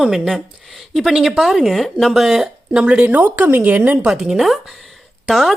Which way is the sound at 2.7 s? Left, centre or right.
Centre.